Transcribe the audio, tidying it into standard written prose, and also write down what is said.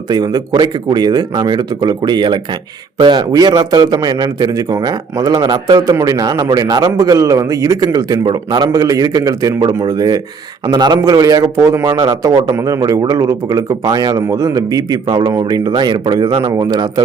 வந்து குறைக்கக்கூடியது நாம் எடுத்துக்கொள்ளக்கூடிய ஏலக்காய். இப்போ உயர் ரத்த அழுத்தம் என்னன்னு தெரிஞ்சுக்கோங்க. முதல்ல அந்த ரத்த அழுத்தம் அப்படின்னா நம்மளுடைய நரம்புகளில் வந்து இறுக்கங்கள் தென்படும். நரம்புகளில் இறுக்கங்கள் தென்படும் பொழுது அந்த நரம்புகள் வழியாக போதுமான ரத்த ஓட்டம் வந்து நம்மளுடைய உடல் உறுப்புகளுக்கு பாயாத போது இந்த பிபி ப்ராப்ளம் அப்படின்றது தான் ஏற்படும். இதுதான் நம்ம வந்து ரத்த